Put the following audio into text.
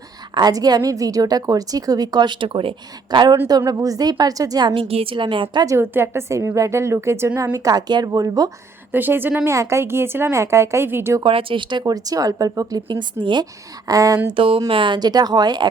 আজকে আমি ভিডিওটা করছি খুবই কষ্ট করে, কারণ তোমরা বুঝতেই পারছো যে আমি গিয়েছিলাম একা, যেহেতু একটা সেমি ব্রাইডাল লুকের জন্য আমি কাকে আর বলবো, তো সেই জন্য আমি একাই গিয়েছিলাম, একা একাই ভিডিও করার চেষ্টা করছি অল্প অল্প ক্লিপিংস নিয়ে। তো যেটা হয়।